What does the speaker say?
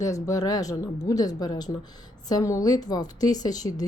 Збережена, буде збережена. Це молитва в тисячі.